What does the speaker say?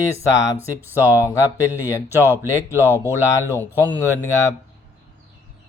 32ครับเป็นเหรียญจอบเล็กหล่อโบราณหลวงพ่อเงินครับ